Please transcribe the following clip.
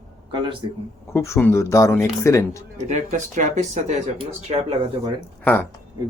Colours দেখুন। খুব সুন্দর, দারুণ, এক্সেলেন্ট। এটা একটা স্ট্র্যাপের সাথে আছে, আপনার স্ট্র্যাপ লাগাতে পারেন। হ্যাঁ।